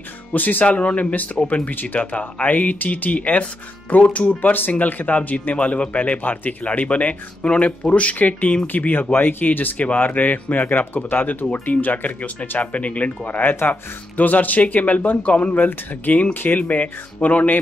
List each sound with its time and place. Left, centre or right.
0.3 s speech: left
4.3 s speech: left